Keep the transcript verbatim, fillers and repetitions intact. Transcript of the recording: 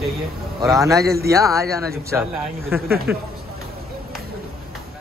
और आना जल्दी, हाँ आ जाना चुपचाप। आएंगे बिल्कुल।